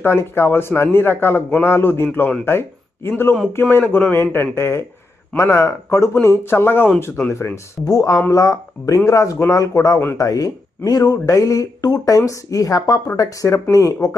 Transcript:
దానికి కావాల్సిన అన్ని రకాల గుణాలు దీంట్లో ఉంటాయి. ఇందులో ముఖ్యమైన గుణం ఏంటంటే మన కడుపుని చల్లగా ఉంచుతుంది ఫ్రెండ్స్. భూ ఆమ్ల, భృంగరాజ్ గుణాలు కూడా ఉంటాయి. మీరు డైలీ 2 టైమ్స్ ఈ హెపా ప్రొటెక్ట్ సిరప్ని ఒక